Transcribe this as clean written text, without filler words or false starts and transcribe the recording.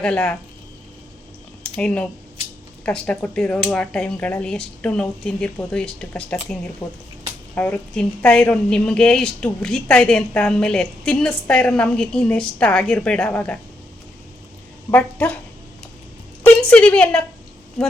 ಆಗಲ್ಲ. ಇನ್ನು ಕಷ್ಟ ಕೊಟ್ಟಿರೋರು ಆ ಟೈಮ್ಗಳಲ್ಲಿ ಎಷ್ಟು ನೋವು ತಿಂದಿರ್ಬೋದು, ಎಷ್ಟು ಕಷ್ಟ ತಿಂದಿರ್ಬೋದು. ಅವರು ತಿಂತಾ ಇರೋ ನಿಮಗೆ ಇಷ್ಟು ಉರಿತಾ ಇದೆ ಅಂತ ಅಂದಮೇಲೆ ತಿನ್ನಿಸ್ತಾ ಇರೋ ನಮಗೆ ಇನ್ನೆಷ್ಟು ಆಗಿರಬೇಡ ಆವಾಗ. ಬಟ್ ತಿನ್ಸಿದೀವಿ ಅನ್ನೋ.